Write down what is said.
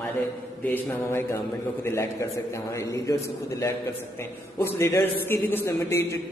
हमारे देश में हम हमारी गवर्नमेंट को खुद इलेक्ट कर सकते हैं, हमारे लीडर्स को खुद इलेक्ट कर सकते हैं। उस लीडर्स की भी कुछ लिमिटेड।